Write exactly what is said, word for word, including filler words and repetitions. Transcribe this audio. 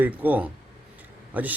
있고 아주.